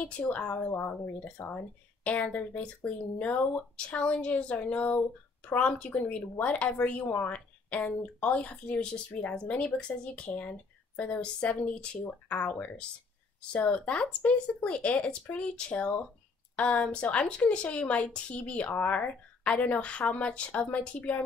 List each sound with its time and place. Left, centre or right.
0.0 s a woman's voice: centre